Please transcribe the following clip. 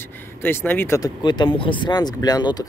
То есть на вид это какой-то Мухосранск, бля, оно так.